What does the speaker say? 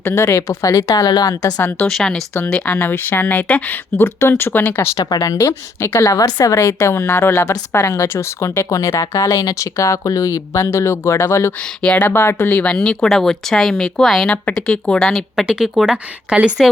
ఉంటుందో రేపు ఫలితాలలో అంత సంతోషాన్ని ఇస్తుంది అన్న విషయాన్ని అయితే గుర్తుంచుకొని కష్టపడండి. ఇక లవర్స్ ఎవరైతే ఉన్నారో లవర్స్ పరంగా చూసుకుంటే కొన్ని రకాలైన చికాకులు, ఇబ్బందులు, గొడవలు, ఎడబాటులు ఇవన్నీ కూడా వచ్చాయి మీకు. అయినప్పటికీ కూడా ఇప్పటికీ కూడా కలిసే.